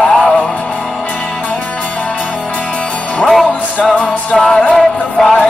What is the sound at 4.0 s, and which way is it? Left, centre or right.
Music, left.